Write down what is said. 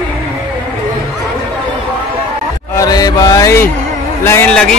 अरे भाई लाइन लगी।